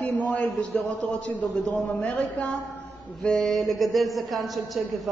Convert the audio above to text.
להקים אוהל בשדרות רוטשילד או בדרום אמריקה ולגדל זקן של צ'ה.